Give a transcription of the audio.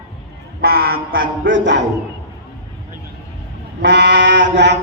มากันด้วยใจ มายัง